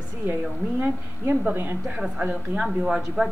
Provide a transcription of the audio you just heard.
يوميا. ينبغي أن تحرص على القيام بواجبات.